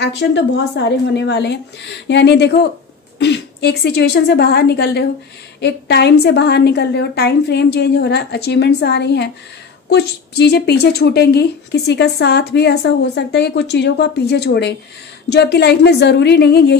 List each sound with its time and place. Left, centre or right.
0.0 s a woman's voice: left